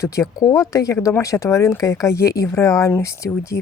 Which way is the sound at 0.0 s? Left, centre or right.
Left.